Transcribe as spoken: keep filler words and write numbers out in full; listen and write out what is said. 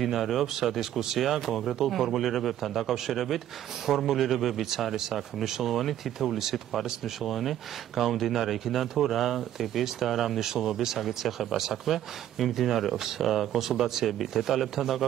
მიმდინარეობს დისკუსია კონკრეტულ ფორმულირებებთან დაკავშირებით. ფორმულირებებიც არის აქ მნიშვნელოვანი, თითოეული სიტყვა არის მნიშვნელოვანი, გამომდინარე იქიდან თუ რა ტიპის და რა მნიშვნელობის საკითხს ეხება საქმე. მიმდინარეობს კონსულტაციები დეტალებთან დაკავშირებით.